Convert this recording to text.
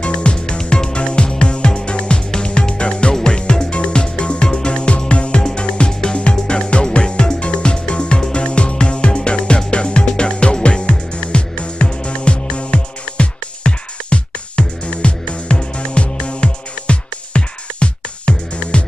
No way. No way. No way.